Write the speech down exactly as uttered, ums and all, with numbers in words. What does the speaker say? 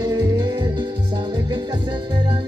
Sabe que estás esperando.